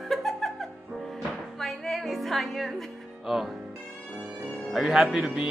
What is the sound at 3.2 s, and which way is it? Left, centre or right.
Speech, centre.